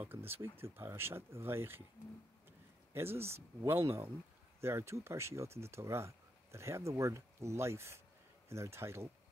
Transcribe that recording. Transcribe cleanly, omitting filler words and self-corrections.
Welcome this week to Parashat Vayechi. As is well known, there are two parshiot in the Torah that have the word life in their title.